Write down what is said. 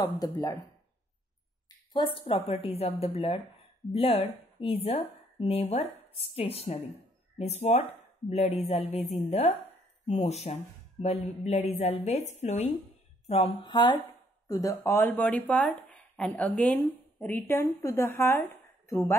Of the blood. First properties of the blood, blood is a never stationary. Means what? Blood is always in the motion. Blood is always flowing from heart to the all body part and again return to the heart through by.